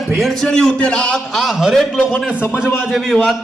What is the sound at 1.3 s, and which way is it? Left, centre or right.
Speech, centre.